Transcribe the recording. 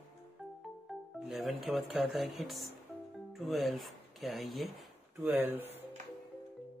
11 के बाद क्या आता है किड्स? 12। क्या है ये? 12।